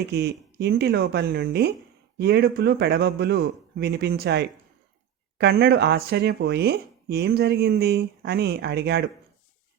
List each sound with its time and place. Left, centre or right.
0.1 s speech: right